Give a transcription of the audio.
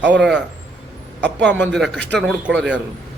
ಅವರ ಅಪ್ಪ ಅಮ್ಮಂದಿರ ಕಷ್ಟ ನೋಡ್ಕೊಳ್ಳೋರು ಯಾರು?